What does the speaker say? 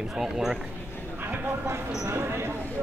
Won't work.